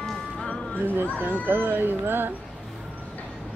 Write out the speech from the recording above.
梅ちゃんかわいいわ。